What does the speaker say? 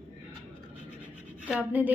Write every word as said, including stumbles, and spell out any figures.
तो आपने।